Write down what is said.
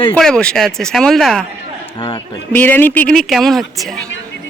করে বসে আছে শ্যামলদা। হ্যাঁ। বিরিয়ানি পিকনিক কেমন হচ্ছে?